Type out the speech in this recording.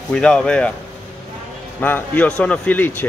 Cuidado, Bea. Ma io sono felice.